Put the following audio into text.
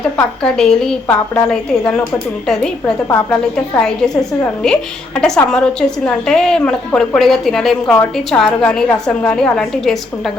అయితే పక్క డైలీ పాపడాలు అయితే ఏదన్నా ఒకటి ఉంటుంది. ఇప్పుడైతే పాపడాలు అయితే ఫ్రై చేసేస్తుందండి. అంటే సమ్మర్ వచ్చేసిందంటే మనకు పొడి పొడిగా తినలేము కాబట్టి చారు కానీ రసం కానీ అలాంటివి చేసుకుంటాం.